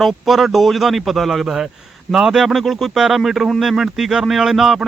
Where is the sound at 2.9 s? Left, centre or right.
Centre.